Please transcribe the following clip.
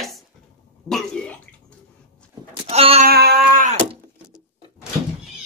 Ah!